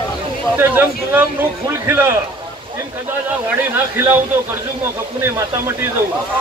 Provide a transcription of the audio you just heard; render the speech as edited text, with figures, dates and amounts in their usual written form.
તે જેમ ગુલાબનું ફૂલ ખીલે એમ કદાચ આ વાડી ના ખીલાવું તો કરજુગમાં કપૂની માતા મટી જવું.